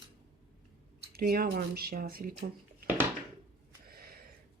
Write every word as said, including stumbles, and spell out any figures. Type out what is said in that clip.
Dünya varmış ya silikon.